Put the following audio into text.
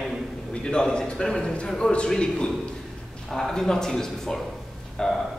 We did all these experiments and we thought, oh, it's really cool. We've not seen this before.